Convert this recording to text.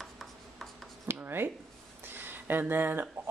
All right. And then